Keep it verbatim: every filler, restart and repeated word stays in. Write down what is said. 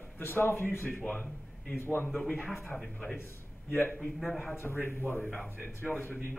The staff usage one is one that we have to have in place, yet we've never had to really worry about it. And to be honest with you,